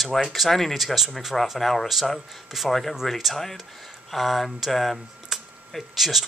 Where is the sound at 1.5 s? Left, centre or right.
Centre.